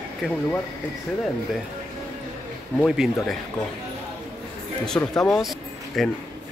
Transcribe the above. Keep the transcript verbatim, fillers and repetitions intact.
Que es un lugar excelente, muy pintoresco. Nosotros estamos en